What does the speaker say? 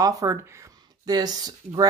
Offered this